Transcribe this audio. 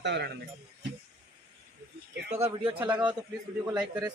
वातावरण में। दोस्तों अगर वीडियो अच्छा लगा हो तो प्लीज़ वीडियो को लाइक करें।